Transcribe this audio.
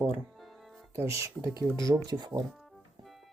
Фари. Теж такі от жовті фари.